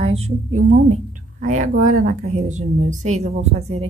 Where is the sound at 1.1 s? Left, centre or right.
Right.